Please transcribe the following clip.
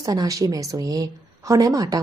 ဆန္ဒရှိမယ်ဆိုရင် ဟော်နန်းမှာတာ